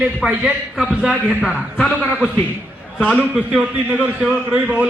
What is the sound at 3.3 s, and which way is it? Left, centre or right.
A man's voice, centre.